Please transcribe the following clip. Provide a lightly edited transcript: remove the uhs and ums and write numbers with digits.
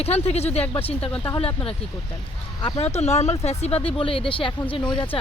এখান থেকে যদি একবার চিন্তা করেন তাহলে আপনারা কি করতেন? আপনারা তো নর্মাল ফ্যাসিবাদী বলে এদেশে এখন যে নৈরাচার।